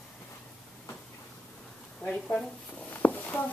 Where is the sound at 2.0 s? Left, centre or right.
Centre.